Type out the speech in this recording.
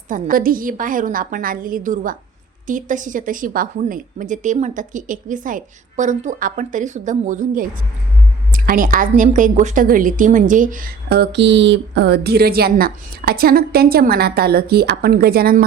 असताना कधीही बाहेरून आपण आणलेली दुर्वा ती तशीच्या तशी वाहू नये. म्हणजे ते म्हणतात की 21 आहेत, परंतु आपण तरीसुद्धा मोजून घ्यायची. आणि आज नेमकं एक गोष्ट घडली, ती म्हणजे की धीरज यांना अचानक त्यांच्या मनात आलं की आपण गजानन.